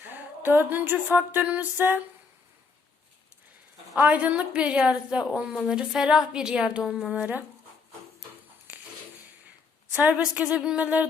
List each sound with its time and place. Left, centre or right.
0.0 s a sound: right
3.9 s a woman's voice: centre
9.9 s a woman's voice: centre